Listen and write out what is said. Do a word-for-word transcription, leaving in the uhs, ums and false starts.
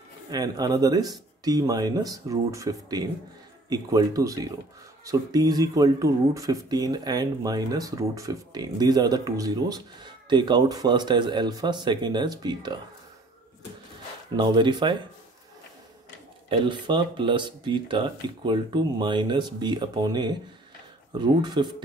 and another is t minus root fifteen equal to zero. So t is equal to root fifteen and minus root fifteen. These are the two zeros. Take out first as alpha, second as beta. Now verify. Alpha plus beta equal to minus b upon a, root fifteen.